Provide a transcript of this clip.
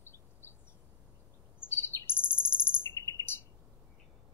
(no speech)